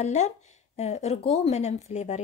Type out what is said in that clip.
እርጎ ምንም flavor።